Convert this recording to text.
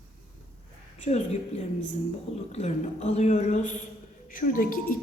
Çözgü iplerimizin bolluklarını alıyoruz. Şuradaki